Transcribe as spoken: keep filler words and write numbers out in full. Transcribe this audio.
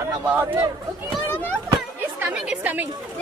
It's coming, it's coming.